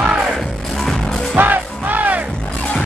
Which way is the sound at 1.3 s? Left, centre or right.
Right.